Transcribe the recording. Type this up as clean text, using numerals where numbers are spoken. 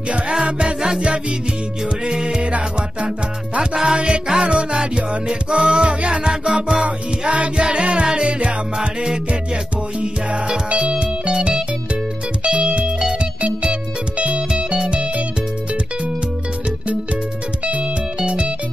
Ngĩoya mbeca cia bithi ngĩũrĩra gwa tata. Tata agĩkarũthario nĩ kũgĩa na ngombo iangĩerera rĩrĩa marĩkĩtie kũiya.